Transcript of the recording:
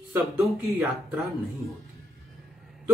शब्दों की यात्रा नहीं होती। तो।